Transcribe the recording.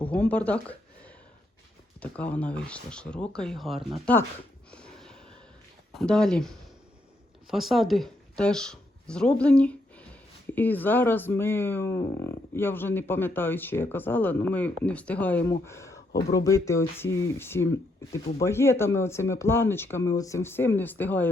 Кругом бардак. Така вона вийшла широка і гарна. Так, далі фасади теж зроблені. І зараз ми, я вже не пам'ятаю, чи я казала, але ми не встигаємо обробити оці всі, типу, багетами, оцими планочками, оцим всім, не встигаємо.